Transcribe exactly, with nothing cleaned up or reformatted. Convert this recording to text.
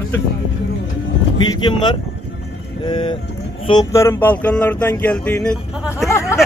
Artık bilgim var. Ee, soğukların Balkanlardan geldiğini.